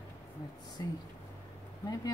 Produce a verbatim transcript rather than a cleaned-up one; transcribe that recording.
Let's see. Maybe.